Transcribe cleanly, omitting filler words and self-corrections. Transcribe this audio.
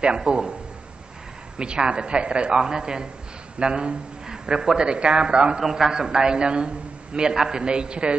ទាំងពួង មិច្ឆាទិដ្ឋិត្រូវអស់ណាចឹងនឹងព្រះពុទ្ធដីកាព្រះអង្គទ្រង់ត្រាស់សម្ដែងនឹងមានអត្ថន័យជ្រៅ។